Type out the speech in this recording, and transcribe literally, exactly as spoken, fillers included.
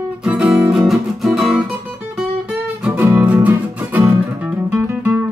(no speech)